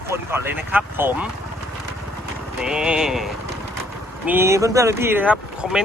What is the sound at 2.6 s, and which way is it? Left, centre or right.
Speech, centre.